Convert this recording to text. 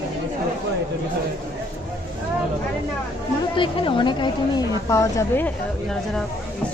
মূলত এখানে অনেক আইটেমই পাওয়া যাবে। যারা যারা।